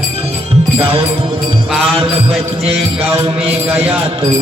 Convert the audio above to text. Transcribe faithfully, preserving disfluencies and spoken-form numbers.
गाँव बाल बच्चे गाँव में गया तो।